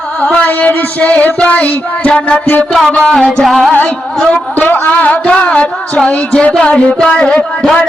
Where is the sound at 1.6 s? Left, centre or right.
Left.